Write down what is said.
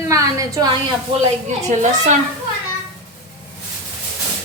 અને જો અહીંયા ફોલાઈ ગયું છે લસણ.